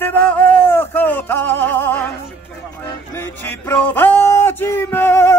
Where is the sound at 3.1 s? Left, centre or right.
Centre.